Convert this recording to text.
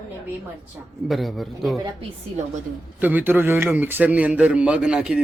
અને બે મરચાં. બરાબર. તો પેલા પીસી લો બધું. તો મિત્રો, જોઈ લો, મિક્સરની અંદર મગ નાખી.